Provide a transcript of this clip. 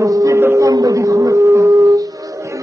Ons weet bekend die groot.